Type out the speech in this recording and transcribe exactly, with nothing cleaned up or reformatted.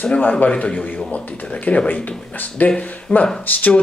それは割と余裕を持っていただければいいと思います。で、まあ、視聴